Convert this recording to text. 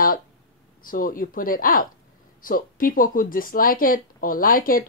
Out. So you put it out. So people could dislike it or like it.